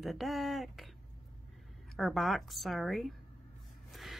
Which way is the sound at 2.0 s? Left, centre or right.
Centre.